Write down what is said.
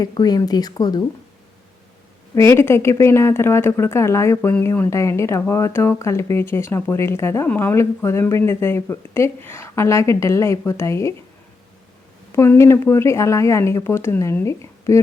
ఎక్కువ ఏం తీసుకోదు. వేడి తగ్గిపోయిన తర్వాత కూడా అలాగే పొంగి ఉంటాయండి. రవ్వతో కలిపి చేసిన పూరీలు కదా, మామూలుగా గోధుమ పిండితో అయిపోతే అలాగే డల్ అయిపోతాయి. పొంగిన పూరి అలాగే అణిగిపోతుందండి. ప్యూర్.